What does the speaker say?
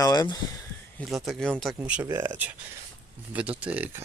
I dlatego ją tak muszę, wiecie, wydotykać.